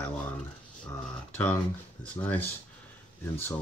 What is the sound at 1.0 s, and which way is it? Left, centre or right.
Speech, centre.